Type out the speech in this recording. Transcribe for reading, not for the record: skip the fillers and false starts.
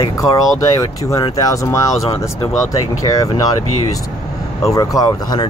Take a car all day with 200,000 miles on it that's been well taken care of and not abused over a car with 100.